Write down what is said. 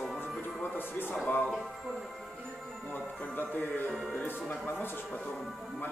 Может быть, у кого-то срисовал. Вот, когда ты рисунок наносишь, потом.